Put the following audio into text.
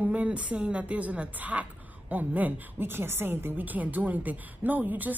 Men saying that there's an attack on men. We can't say anything. We can't do anything. No, you just